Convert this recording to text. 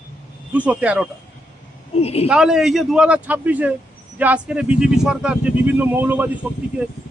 213টা। তাহলে এই যে 2026-এ যে আজকের বিজেপি সরকার যে বিভিন্ন মৌলবাদী শক্তিকে